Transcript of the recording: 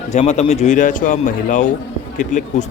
જેમાં તમે જોઈ રહ્યા છો, આ મહિલાઓ કેટલીક.